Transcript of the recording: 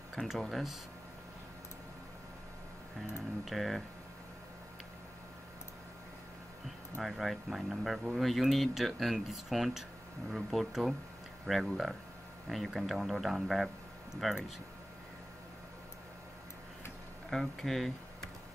Control S, and I write my number. You need this font Roboto Regular, and you can download on web, very easy. Okay.